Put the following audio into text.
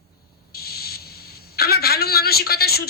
আমার ভালো মানসিকতার সুযোগ।